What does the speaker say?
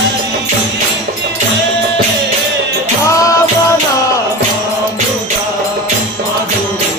రామనామామృత.